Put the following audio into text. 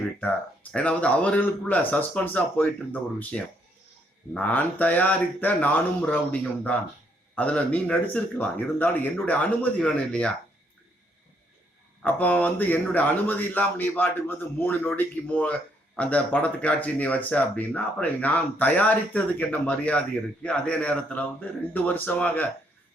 விட்டார். ஏன்னா வந்து அவர்களுக்குள்ள சஸ்பென்ஸா போயிட்டு இருந்த ஒரு விஷயம், நான் தயாரித்த நானும் ரவுடியும் தான், அதுல நீ நடிச்சிருக்கலாம், இருந்தாலும் என்னுடைய அனுமதி வேணும் இல்லையா? அப்ப வந்து என்னுடைய அனுமதி இல்லாம நீ பாட்டுக்கு வந்து 3 நொடிக்கு அந்த படத்து காட்சி நீ வச்ச அப்படின்னா அப்புறம் நான் தயாரித்ததுக்கு என்ன மரியாதை இருக்கு? அதே நேரத்துல வந்து 2 வருஷமாக